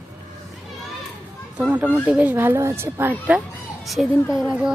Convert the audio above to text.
তো মোটামুটি বেশ ভালো আছে পার্কটা। সেদিনকার এর আগে।